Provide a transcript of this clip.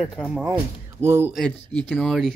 Come on. Well, it's you can already.